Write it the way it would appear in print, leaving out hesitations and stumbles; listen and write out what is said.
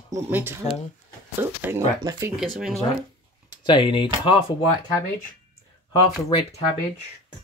Want me to? Oh, hang on, my fingers are in the way. So you need half a white cabbage, half a red cabbage.